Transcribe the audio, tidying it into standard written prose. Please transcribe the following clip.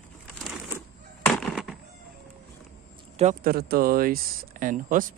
Doctor Toys and Hospital.